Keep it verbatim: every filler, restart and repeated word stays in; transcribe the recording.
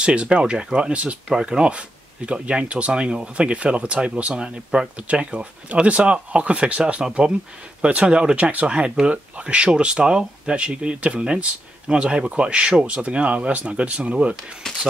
See, it's a barrel jack, right, and it's just broken off. It got yanked or something, or I think it fell off a table or something, and it broke the jack off. I just thought, I could fix that, that's not a problem. But it turned out all the jacks I had were like a shorter style, they're actually different lengths, and the ones I had were quite short, so I think, oh, well, that's not good, it's not going to work. So